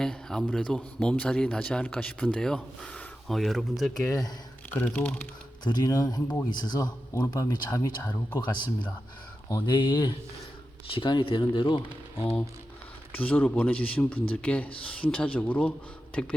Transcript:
아무래도 몸살이 나지 않을까 싶은데요. 여러분들께 그래도 드리는 행복이 있어서 오늘 밤에 잠이 잘 올 것 같습니다. 내일 시간이 되는 대로 주소를 보내주신 분들께 순차적으로 택배.